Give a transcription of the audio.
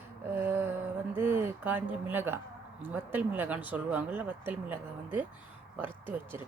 வந்து காஞ்ச மிளகாய், வத்தல் மிளகான்னு சொல்லுவாங்கள்ல, வத்தல் மிளகாய் வந்து வறுத்து வச்சுருக்கேன்.